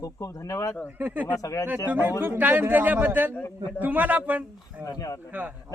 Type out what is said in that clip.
खूप खूप धन्यवाद तुम्हा सगळ्यांचे. तुम्ही खूप टाइम दिल्याबद्दल तुम्हाला पण. धन्यवाद. हा.